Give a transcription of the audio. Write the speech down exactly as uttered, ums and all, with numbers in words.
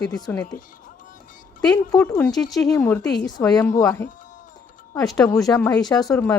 दिसून येते. तीन फूट उंचीची ही मूर्ती स्वयंभू आहे. अष्टभुजा महिषासूर.